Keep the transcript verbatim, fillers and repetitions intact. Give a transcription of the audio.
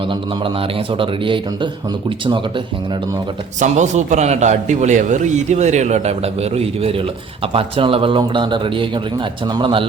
അതുകൊണ്ട് നമ്മുടെ നാരങ്ങ സോഡ റെഡി ആയിട്ടുണ്ട്. ഒന്ന് കുടിച്ച് നോക്കട്ടെ, എങ്ങനെയുണ്ടെന്ന് നോക്കട്ടെ. സംഭവം സൂപ്പറാണ് കേട്ടോ, അടിപൊളിയാണ്. വെറും ഇരുപത് രൂപയുള്ളൂ കേട്ടോ ഇവിടെ, വെറും ഇരുപത് രൂപയുള്ളൂ. അപ്പോൾ അച്ഛനുള്ള വെള്ളവും കൂടെ നല്ല റെഡി ആയിക്കൊണ്ടിരിക്കുന്നത്. അച്ഛൻ നമ്മുടെ നല്ല.